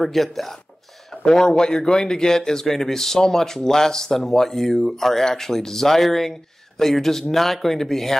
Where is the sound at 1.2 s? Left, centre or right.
Centre.